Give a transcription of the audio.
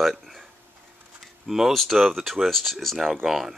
But most of the twist is now gone.